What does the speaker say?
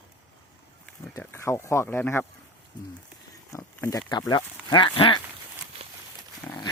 เราจะเข้าคอกแล้วนะครับ มันจะกลับแล้วฮะฮะ